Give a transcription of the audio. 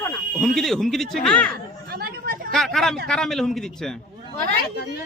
হুমকি দিচ্ছে কি? কারা কারা মিলে হুমকি দিচ্ছে?